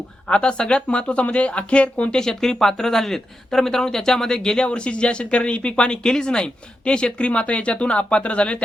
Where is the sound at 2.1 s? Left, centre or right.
Centre.